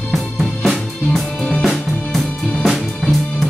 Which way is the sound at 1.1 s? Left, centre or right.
Left.